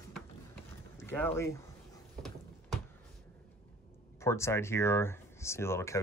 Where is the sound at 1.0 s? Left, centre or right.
Centre.